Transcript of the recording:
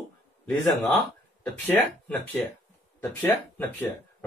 45တစ်ဖြတ်နှစ်ဖြတ်တစ်ဖြတ်နှစ်ဖြတ်။